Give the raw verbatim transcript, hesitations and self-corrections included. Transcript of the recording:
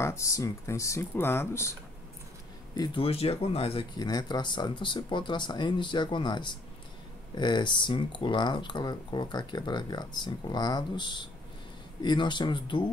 Quatro, cinco. Tem cinco lados e duas diagonais aqui, né? Traçado. Então você pode traçar N diagonais. É, cinco lados, vou colocar aqui abreviado, cinco lados. E nós temos duas.